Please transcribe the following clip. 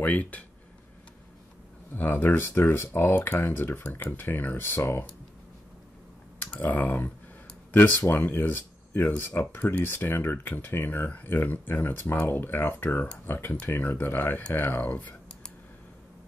Weight. There's all kinds of different containers. So this one is a pretty standard container, and it's modeled after a container that I have.